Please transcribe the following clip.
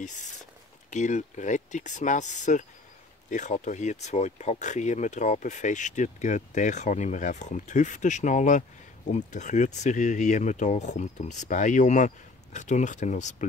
Mein Gil-Rettungsmesser. Ich habe hier zwei Packriemen dran befestigt. Den kann ich mir einfach um die Hüfte schnallen und der kürzere Riemen hier kommt ums Bein herum. Ich tue euch dann noch das